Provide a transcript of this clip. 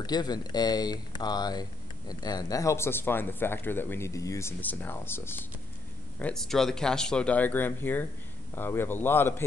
Given A, I, and N. That helps us find the factor that we need to use in this analysis. All right, let's draw the cash flow diagram here. We have a lot of